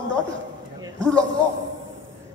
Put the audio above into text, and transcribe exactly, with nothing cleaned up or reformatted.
Order, rule of law.